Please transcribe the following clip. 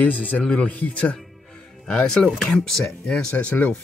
Is a little heater. It's a little camp set, yeah, so it's a little